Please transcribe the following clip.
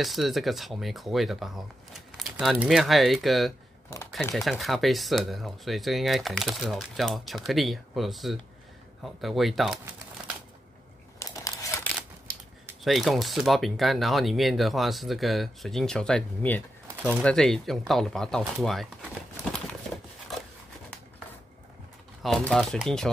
是这个草莓口味的吧？哈，那里面还有一个看起来像咖啡色的哦，所以这个应该可能就是比较巧克力或者是好的味道。所以一共4包饼干，然后里面的话是这个水晶球在里面，所以我们在这里用倒的把它倒出来。好，我们把水晶球。